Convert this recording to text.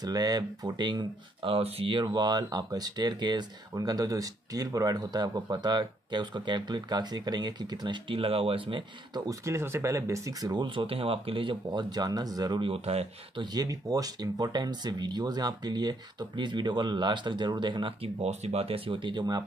Slab, footing, shear wall, आपका stair case, उनके अंदर जो स्टील प्रोवाइड होता है आपको पता क्या उसका कैलकुलेट कैसे करेंगे कि कितना स्टील लगा हुआ है इसमें। तो उसके लिए सबसे पहले बेसिक्स रूल्स होते हैं वो आपके लिए जो बहुत जानना ज़रूरी होता है। तो ये भी पोस्ट इंपॉर्टेंट से वीडियोज़ हैं आपके लिए, तो प्लीज़ वीडियो को लास्ट तक ज़रूर देखना कि बहुत सी बातें ऐसी होती है जो मैं।